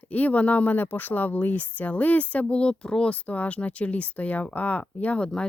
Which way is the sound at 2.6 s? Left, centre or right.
Centre.